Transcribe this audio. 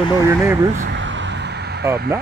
Know your neighbors.